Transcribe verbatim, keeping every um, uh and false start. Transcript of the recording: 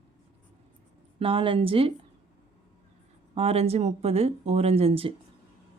நாலஞ்சு, ஆறஞ்சு முப்பது, ஓரஞ்சு அஞ்சு.